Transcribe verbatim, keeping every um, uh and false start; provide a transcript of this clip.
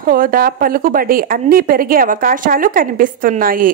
హోదా, పలుకుబడి అన్నీ పెరిగే అవకాశాలు కనిపిస్తున్నాయి.